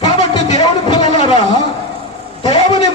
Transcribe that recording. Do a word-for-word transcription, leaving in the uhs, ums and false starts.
కాబట్టి దేవుని పిల్లలారా, దేవుని.